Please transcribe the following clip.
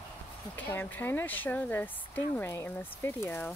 Okay, I'm trying to show the stingray in this video.